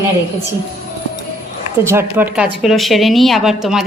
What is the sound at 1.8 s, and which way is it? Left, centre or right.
A woman's voice, centre.